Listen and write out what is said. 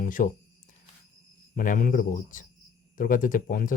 অংশ, মানে এমন করে বোঝ, তোর কাছে হচ্ছে 50।